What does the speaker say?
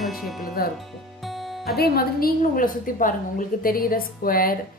ஷேப்பில் தான் இருக்கும். அதே மாதிரி நீங்களும் உங்களை சுற்றி பாருங்கள், உங்களுக்கு தெரிகிற ஸ்கொயர்,